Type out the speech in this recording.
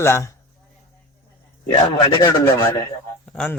ಅಲ್ಲ. ಯಾ ಮಡೆ ಕಡಲ್ಲ ಮಾರೆ. ಅಂದ.